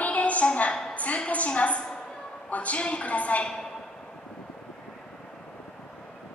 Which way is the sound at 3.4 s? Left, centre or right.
Centre.